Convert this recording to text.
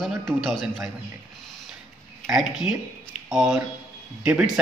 और 2500 ऐड किए और डेबिट।